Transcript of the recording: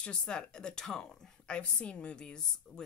Just that the tone. I've seen movies with